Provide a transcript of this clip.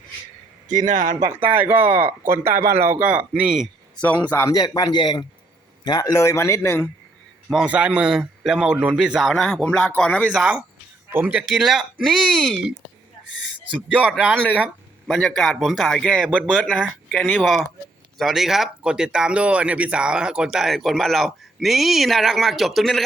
กินอาหารปากใต้ก็คนใต้บ้านเราก็นี่ทรงสามแยกบ้านแยง นะเลยมานิดนึง มองซ้ายมือแล้วมาอุดหนุนพี่สาวนะ ผมลาก่อนนะพี่สาว ผมจะกินแล้ว นี่ สุดยอดร้านเลยครับ บรรยากาศผมถ่ายแค่เบิร์ดเบิร์ดนะ แค่นี้พอ สวัสดีครับ กดติดตามด้วยเนี่ยพี่สาวคนใต้คนบ้านเรา นี่น่ารักมากจบตรงนี้นะครับ